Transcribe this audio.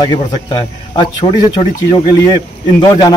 आगे बढ़ सकता है। आज छोटी से छोटी चीज़ों के लिए इंदौर जाना।